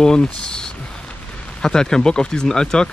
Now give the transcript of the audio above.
Und hatte halt keinen Bock auf diesen Alltag.